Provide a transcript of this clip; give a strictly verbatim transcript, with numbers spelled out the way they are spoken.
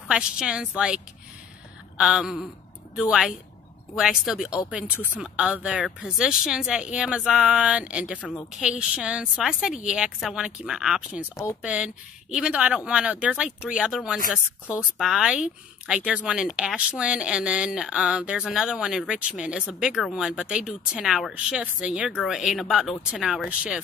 Questions like, um, do I, would I still be open to some other positions at Amazon and different locations? So I said yeah, because I want to keep my options open, even though I don't want to, there's like three other ones that's close by. Like there's one in Ashland, and then um, there's another one in Richmond. It's a bigger one, but they do ten hour shifts, and your girl ain't about no ten hour shift.